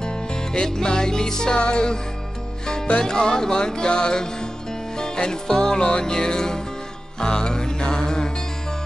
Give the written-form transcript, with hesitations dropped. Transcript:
It may be so, but I won't go and fall on you. Oh no.